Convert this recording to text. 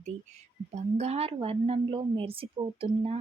బంగారు వర్ణంలో మెరిసిపోతున్న.